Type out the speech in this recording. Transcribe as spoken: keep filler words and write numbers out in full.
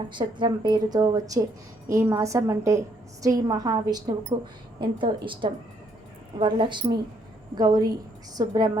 నక్షత్రం పేరుతో వచ్చే ఈ మాసం అంటే శ్రీ మహావిష్ణువుకు ఎంతో ఇష్టం. వరలక్ష్మి, గౌరీ, సుబ్రహ్మణ్య.